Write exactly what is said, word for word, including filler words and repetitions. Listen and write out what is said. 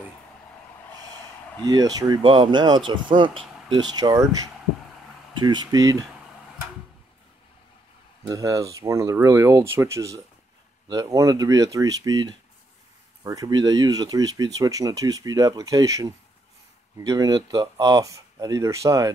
Yes, Bob. Now it's a front discharge, two speed. It has one of the really old switches that wanted to be a three speed, or it could be they used a three speed switch in a two speed application, giving it the off at either side.